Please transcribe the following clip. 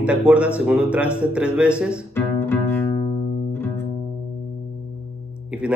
Quinta cuerda, segundo traste, tres veces. Y